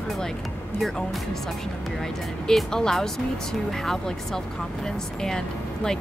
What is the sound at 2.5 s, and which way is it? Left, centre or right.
Speech, centre.